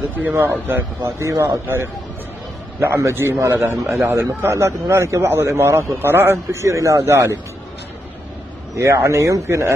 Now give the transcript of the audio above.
ولادتهما أو تاريخ وفاتهما أو تاريخ نعم مجيئهما إلى هذا المكان، لكن هنالك بعض الإمارات والقرائن تشير إلى ذلك. يعني يمكن.